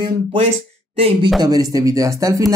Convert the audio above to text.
Pues te invito a ver este video hasta el final.